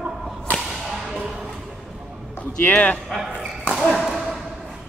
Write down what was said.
出界。